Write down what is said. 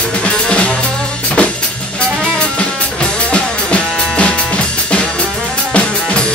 (no speech)